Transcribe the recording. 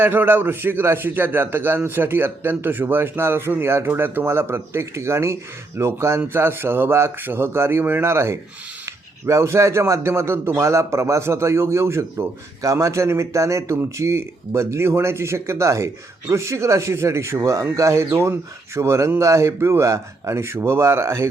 आठवडा वृश्चिक राशीच्या जातकांसाठी अत्यंत शुभ असणार असून या आठवड्यात तुम्हाला प्रत्येक ठिकाणी लोकांचा सहभाग, सहकार्य मिळणार आहे. व्यवसायाच्या माध्यमातून तुम्हाला प्रवासाचा योग येऊ शकतो. कामाच्या निमित्ताने तुमची बदली होण्याची शक्यता आहे. वृश्चिक राशीसाठी शुभ अंक आहे 2, शुभ रंग आहे पिवळा आणि शुभवार आहे.